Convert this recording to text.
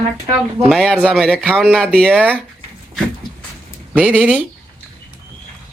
মায়ার জামাইরে খাওয়ান না দিয়ে। দেই দেই দেই।